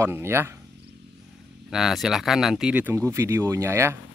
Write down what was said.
Ya. Nah, silahkan nanti ditunggu videonya ya.